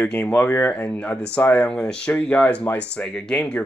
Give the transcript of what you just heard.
Game Lover here, and I decided I'm going to show you guys my Sega Game Gear.